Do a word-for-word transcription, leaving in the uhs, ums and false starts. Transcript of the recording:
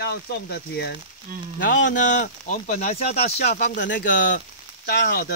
要种的田，嗯，然后呢，我们本来是要到下方的那个搭好的。